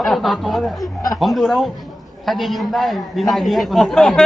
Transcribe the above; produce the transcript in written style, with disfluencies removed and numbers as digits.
ตัวต่อตัวเนี่ยผมดูแล้วถ้าจะยืมได้ดีไลน์นี้คน